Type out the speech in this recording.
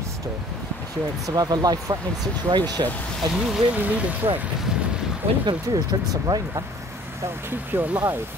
Storm, if you're in some other life-threatening situation and you really need a drink, all you got to do is drink some rain, man. That'll keep you alive.